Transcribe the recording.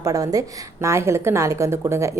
சாப்பாடை வந்து நாய்களுக்கு நாளைக்கு வந்து கொடுங்க.